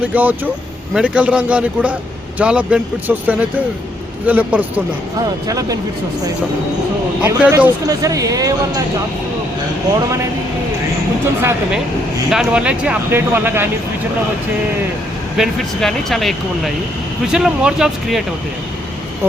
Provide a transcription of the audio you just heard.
కావచ్చు, మెడికల్ రంగానికి కూడా చాలా బెనిఫిట్స్ వస్తాయని అయితే తెలియపరుస్తున్నారు. చాలా బెనిఫిట్స్ వస్తాయి. సో Update చూసుకున్నా సరే, ఏఐ వల్ల జాబ్స్ పోవడం అనేది కొంచెం శాతమే. దానివల్ల వచ్చే అప్డేట్ వల్ల కానీ, ఫ్యూచర్లో వచ్చే బెనిఫిట్స్ కానీ చాలా ఎక్కువ ఉన్నాయి. ఫ్యూచర్లో more jobs create అవుతాయి.